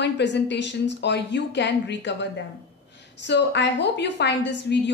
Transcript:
Presentations, or you can recover them. So I hope you find this video